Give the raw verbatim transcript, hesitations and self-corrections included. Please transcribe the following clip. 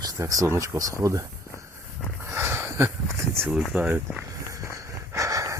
Бачите, як сонечко сходить. Птиці літають.